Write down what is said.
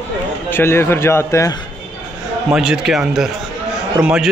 चलिए फिर जाते हैं मस्जिद के अंदर। और मस्जिद।